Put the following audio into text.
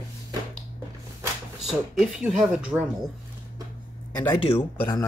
So if you have a Dremel, and I do, but I'm not